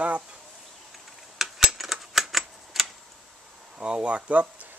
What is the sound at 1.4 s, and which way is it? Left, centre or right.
Typewriter, centre.